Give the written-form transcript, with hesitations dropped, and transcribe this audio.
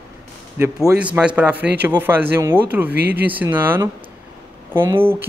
Depois, mais para frente, eu vou fazer um outro vídeo ensinando como que